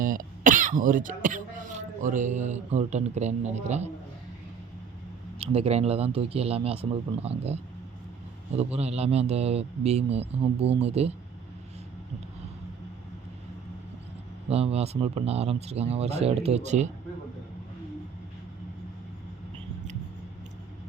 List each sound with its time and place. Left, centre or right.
0.0 s speech: right
5.4 s speech: right
14.5 s speech: right